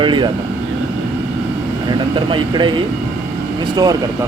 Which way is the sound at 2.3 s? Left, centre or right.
Centre.